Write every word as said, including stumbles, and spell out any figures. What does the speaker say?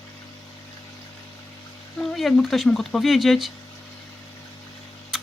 No, jakby ktoś mógł odpowiedzieć.